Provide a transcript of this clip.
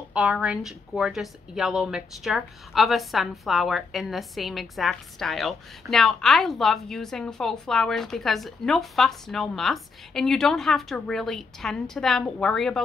Orange, gorgeous yellow mixture of a sunflower in the same exact style. Now, I love using faux flowers because no fuss, no muss, and you don't have to really tend to them, worry about